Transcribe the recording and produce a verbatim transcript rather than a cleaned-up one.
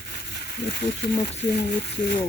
Я хочу Максимову цього.